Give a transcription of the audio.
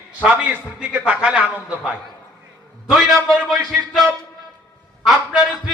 স্বামী স্ত্রীর দিকে তাকালে আনন্দ পায়। 2 নম্বর বৈশিষ্ট্য, আপনার স্ত্রী।